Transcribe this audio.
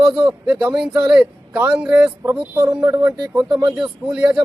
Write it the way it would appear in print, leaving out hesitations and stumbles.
రోజు మీరు గమనించాలి, కాంగ్రెస్ ప్రభుత్వంలో ఉన్నటువంటి కొంతమంది స్కూల్.